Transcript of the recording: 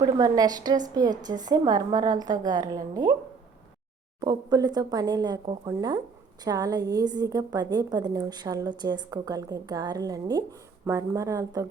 ఇప్పుడు మన next recipe వచ్చేసి మరమరాలతో గారెలండి. పప్పులతో పని లేకోకుండా చాలా ఈజీగా 10 నిమిషాల్లో చేసుకోగలిగే గారెలండి మరమరాలతో.